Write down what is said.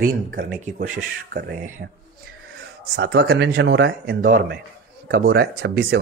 Green करने की कोशिश कर रहे हैं। सातवां कन्वेंशन हो रहा है इंदौर में। कब हो रहा है? 26 से।